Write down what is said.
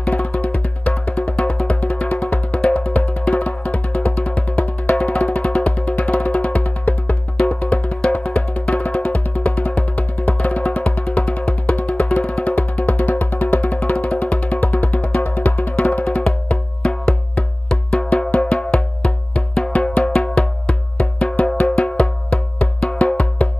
(no speech)